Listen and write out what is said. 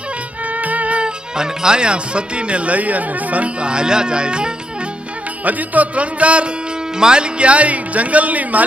અને આયા સતીને લઈ અને સંત હાલ્યા જાય છે. હજી તો 3-4 માઇલ ગયા જંગલની.